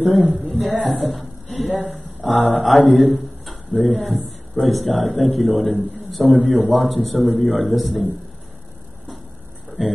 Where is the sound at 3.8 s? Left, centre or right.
Centre.